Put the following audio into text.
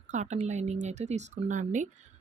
Cotton lining అయితే తీసుకున్నా అండి.